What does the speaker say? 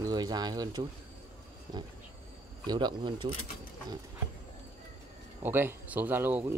Người dài hơn chút. Đấy. Hiếu động hơn chút. Đấy. Ok, số Zalo cũng.